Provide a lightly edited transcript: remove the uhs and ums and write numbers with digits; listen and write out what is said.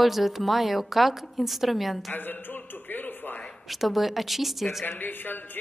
Использует майю как инструмент, чтобы очистить.